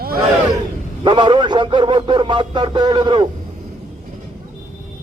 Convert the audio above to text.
ನಮ್ಮ ಅರುಣ್ ಶಂಕರ್ ಮೂರ್ತಿ ಅವರು ಮಾತನಾಡ್ತಾ ಹೇಳಿದ್ರು.